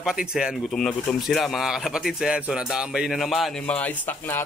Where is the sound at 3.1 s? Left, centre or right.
Centre.